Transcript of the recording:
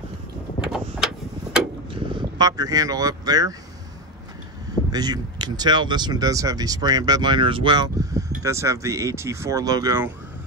Pop your handle up there. As you can tell, this one does have the spray and bed liner as well. It does have the AT4 logo.